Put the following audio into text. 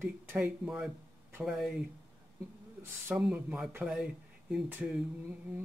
Dictate my play, some of my play, into